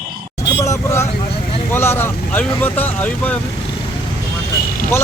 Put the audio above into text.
Chikkaballapur Kolar ಅವಿಭಕ್ತ.